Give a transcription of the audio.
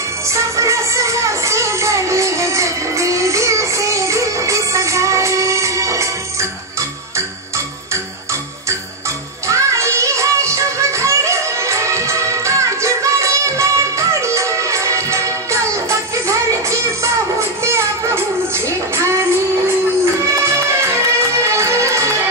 सब रस्मों से बड़ी है जग में दिल से दिल की सगाई। आई है शुभ घड़ी, आज बनी मैं बड़ी, कल तक घर की बहू थी अब हूँ जेठानी।